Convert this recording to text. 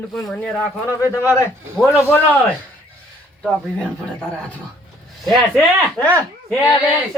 કોઈ મને રાખવાનો ભાઈ તમારે. બોલો બોલો હવે. તો આપણી વેણ પડે તારા હાથમાં. છે છે. હે? છે બેન.